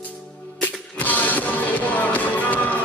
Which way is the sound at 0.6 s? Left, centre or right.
Left.